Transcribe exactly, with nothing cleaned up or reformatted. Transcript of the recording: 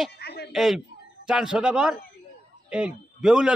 এই চান সদাগর এই বেহুলা।